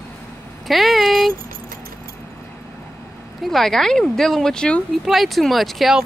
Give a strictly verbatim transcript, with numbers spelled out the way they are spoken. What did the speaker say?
King. He like, I ain't dealing with you. You play too much, Kelvin.